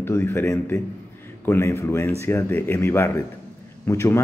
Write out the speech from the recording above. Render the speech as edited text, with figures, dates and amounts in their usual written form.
Diferente con la influencia de Amy Barrett, mucho más.